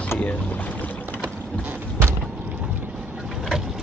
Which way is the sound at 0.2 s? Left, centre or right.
Left.